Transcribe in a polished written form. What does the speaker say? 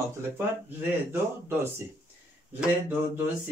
Altılık var. Re, do, do, si. Re, do, do, si.